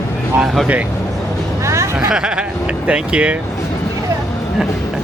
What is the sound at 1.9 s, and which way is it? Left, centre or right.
Speech, centre.